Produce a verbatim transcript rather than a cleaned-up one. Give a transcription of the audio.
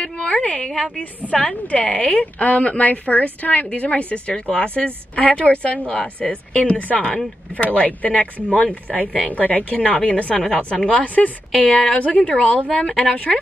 Good morning, happy Sunday. Um, my first time, these are my sister's glasses. I have to wear sunglasses in the sun for like the next month, I think. Like I cannot be in the sun without sunglasses. And I was looking through all of them and I was trying to